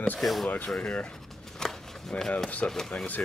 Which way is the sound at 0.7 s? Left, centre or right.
Left.